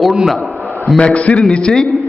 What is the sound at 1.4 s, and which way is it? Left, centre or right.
Speech, centre.